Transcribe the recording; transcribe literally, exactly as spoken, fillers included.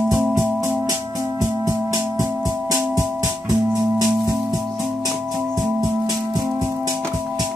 (no speech)